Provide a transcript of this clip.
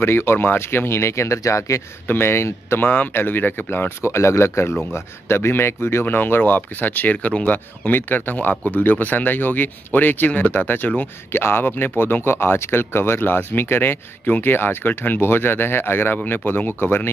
फरवरी और मार्च के महीने के अंदर जाके तो मैं इन तमाम एलोवेरा के प्लांट्स को अलग अलग कर लूँगा, तभी मैं एक वीडियो बनाऊंगा और वो आपके साथ शेयर करूंगा। उम्मीद करता हूं आपको वीडियो पसंद आई होगी। और एक चीज़ मैं बताता चलूँ कि आप अपने पौधों को आजकल कवर लाजमी करें, क्योंकि आजकल ठंड बहुत ज़्यादा है। अगर आप अपने पौधों को कवर नहीं